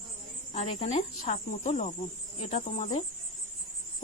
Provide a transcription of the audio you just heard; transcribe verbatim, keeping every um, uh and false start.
আর এখানে স্বাদ মতো লবণ। এটা তোমাদের।